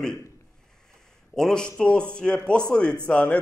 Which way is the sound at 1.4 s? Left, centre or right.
Centre.